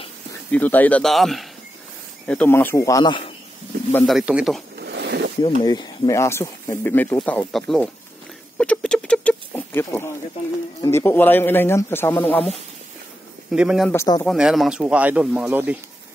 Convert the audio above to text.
Dito tayo dadaan. Ito mga suka na. Banda ritong ito. Yun, may aso, may tuta o tatlo. Puchup, puchup, puchup, puchup. Oh, cute oh. Hindi po, wala yung inahin yan. Kasama nung amo. Hindi man yan basta ito. Ayan, mga suka idol, mga lodi.